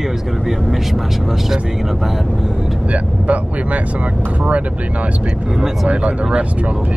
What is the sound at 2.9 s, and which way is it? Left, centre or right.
Speech, right.